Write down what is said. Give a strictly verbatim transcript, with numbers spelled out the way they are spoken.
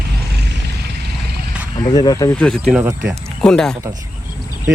আমাদের একটা বিক্রি হয়েছে তিন হাজার টাকা। কোনটা? শতাংশ।